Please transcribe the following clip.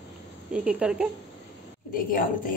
एक एक करके। देखिए आलू तैयार।